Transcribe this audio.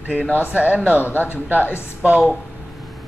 Thì nó sẽ nở ra chúng ta expose.